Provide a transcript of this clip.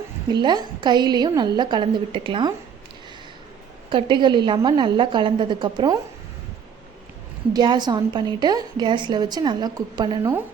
இல்லை கையிலையும் நல்லா கலந்து விட்டுக்கலாம். கட்டிகள் இல்லாமல் நல்லா கலந்ததுக்கப்புறம் கேஸ் ஆன் பண்ணிவிட்டு கேஸில் வச்சு நல்லா குக் பண்ணணும்.